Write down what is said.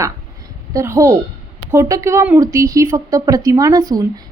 तर हो, फोटो किंवा मूर्ती ही फक्त प्रतिमा नसून.